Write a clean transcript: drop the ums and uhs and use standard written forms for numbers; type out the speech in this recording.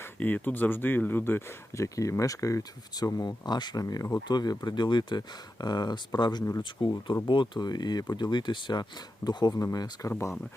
І тут завжди люди, які мешкають в цьому ашрамі, готові приділити справжню людську турботу і поділитися духовними скарбами.